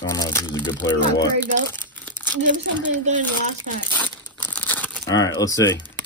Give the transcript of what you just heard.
I don't know if he's a good player or what. Give something good in the last pack. All right, let's see.